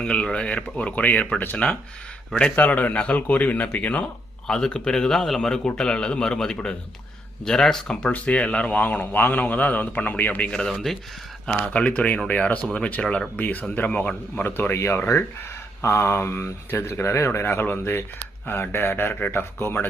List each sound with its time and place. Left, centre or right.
0.0 s a man's voice: centre
4.4 s a man's voice: centre
10.5 s speech: centre
11.6 s a man's voice: centre